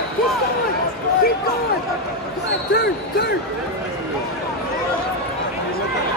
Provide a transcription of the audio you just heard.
Keep going! Keep going! Come on, turn, turn!